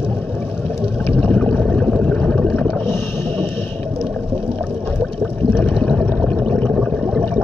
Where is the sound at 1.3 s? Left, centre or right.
Left.